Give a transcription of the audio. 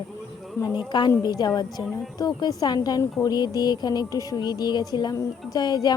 মানে কানবে যাওয়ার জন্য। তো ওকে স্নান টান করিয়ে দিয়ে এখানে একটু শুইয়ে দিয়ে গেছিলাম।